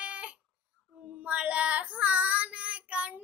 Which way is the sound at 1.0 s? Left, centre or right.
Centre.